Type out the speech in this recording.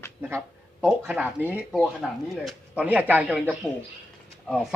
นะครับ โต๊ะขนาดนี้ตัวขนาดนี้เลย ตอนนี้อาจารย์กำลังจะปลูก